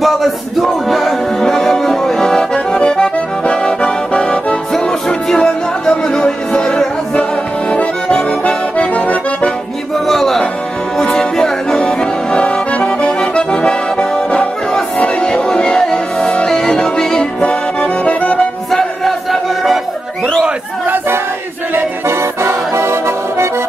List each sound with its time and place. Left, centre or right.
0.0 s music: centre
4.7 s music: centre
7.7 s accordion: left
9.9 s music: centre
17.4 s accordion: left
18.7 s music: centre
21.7 s accordion: right